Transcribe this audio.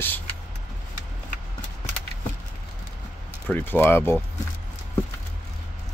Pretty pliable.